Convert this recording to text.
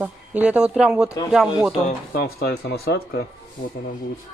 Или это вот прям вот он? Там ставится насадка, вот она будет.